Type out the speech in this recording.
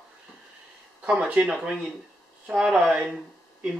Kommer til, når jeg kommer ind, så er der en.